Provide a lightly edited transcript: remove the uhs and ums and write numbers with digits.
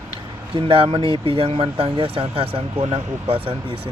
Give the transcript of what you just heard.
Cindāmaṇi piyaṃ mantaṃ yassaṃ dasaṃ ko naṃ upasanti.